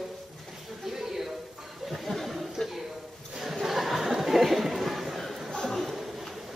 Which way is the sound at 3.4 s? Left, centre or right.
Centre.